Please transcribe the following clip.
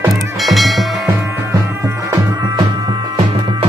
(no speech)